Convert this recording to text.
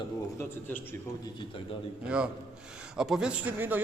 Było w nocy też przychodzić i tak dalej, i tak dalej. Ja. A powiedzcie mi, no.